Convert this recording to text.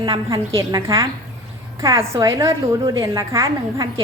นำ1,700นะคะ ค่ะสวยเลิศหรูดูเด่นนะคะ